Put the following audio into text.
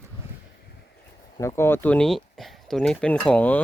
แล้วก็ตัวนี้เป็นของ